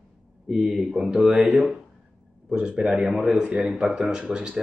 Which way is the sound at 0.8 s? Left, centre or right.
Centre.